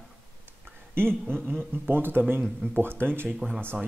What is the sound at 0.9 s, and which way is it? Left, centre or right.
Speech, right.